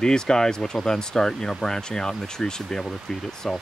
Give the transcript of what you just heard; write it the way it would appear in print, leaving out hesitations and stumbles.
These guys, which will then start, you know, branching out, and the tree should be able to feed itself.